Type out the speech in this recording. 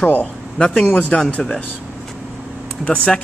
Nothing was done to this. The second